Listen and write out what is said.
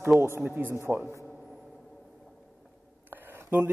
Los mit diesem Volk? Nun,